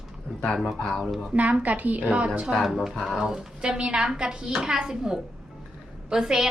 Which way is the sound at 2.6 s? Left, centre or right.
Centre.